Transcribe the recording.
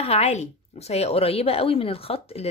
عالي، بس هي قريبة قوي من الخط اللي.